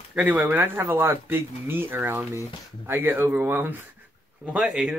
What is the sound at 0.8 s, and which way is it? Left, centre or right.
Speech, right.